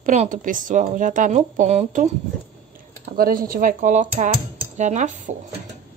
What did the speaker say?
Pronto, pessoal, já tá no ponto. Agora a gente vai colocar já na forma.